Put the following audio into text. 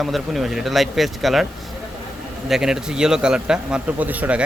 আমাদের পূর্ণিমা শাড়ি, এটা light paste colour. দেখেন এটা হচ্ছে ইয়েলো কালারটা, মাত্র 2500 টাকা।